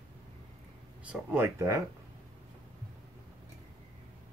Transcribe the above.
Something like that.